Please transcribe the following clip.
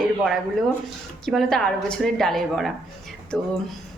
এর বড়াগুলো কী বলতো, 2.5 বছরের ডালের বড়া। তো।